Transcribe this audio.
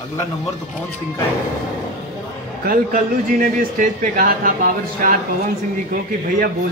अगला नंबर तो पवन सिंह का है। कल कल्लू जी ने भी स्टेज पे कहा था पावर स्टार पवन सिंह जी को कि भैया।